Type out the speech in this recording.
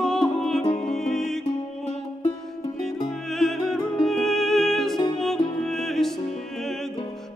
Amigo, y de habéis miedo.